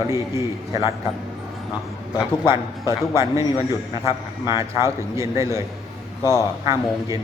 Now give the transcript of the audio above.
รี่ที่ชัยรัตน์ครับเนาะเปิดทุกวันเปิดทุกวันไม่มีวันหยุดนะครับ มาเช้าถึงเย็นได้เลย ก็5 โมงเย็น.